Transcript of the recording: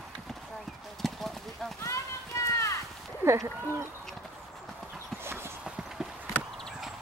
5, 4, 3, 2, 1.